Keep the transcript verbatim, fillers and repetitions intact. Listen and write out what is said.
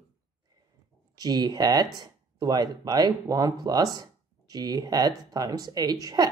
G hat divided by one plus G hat times H hat.